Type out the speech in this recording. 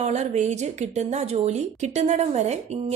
Wage കിട്ടുന്ന ജോലി കിട്ടുന്നിടം വരെ ഇങ്ങനെ.